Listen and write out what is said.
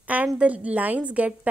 And the lines get